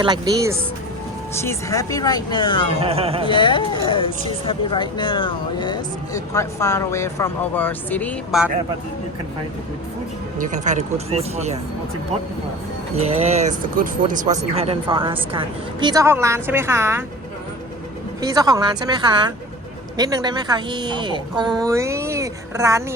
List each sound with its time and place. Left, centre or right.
0.0 s a woman's voice: centre
1.4 s speech: centre
2.8 s a woman's voice: centre
3.2 s speech: centre
10.3 s speech: right
13.2 s a woman's voice: right
18.2 s a woman's voice: centre